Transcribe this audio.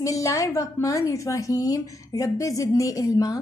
बिस्मिल्लाहिर्रहमानिर्रहीम। रब्बि ज़िदनी इल्मा।